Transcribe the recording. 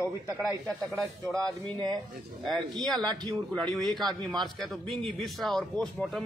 वो भी तकड़ा, इतना तकड़ा चौड़ा आदमी ने किया लाठी और कुल्हाड़ी एक आदमी मार सके तो बिंगी बिसरा और पोस्टमार्टम।